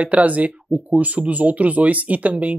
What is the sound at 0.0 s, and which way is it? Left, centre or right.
A woman's voice, right.